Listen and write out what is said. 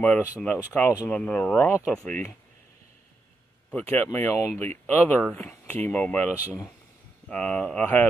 Medicine that was causing the neuropathy, but kept me on the other chemo medicine. I had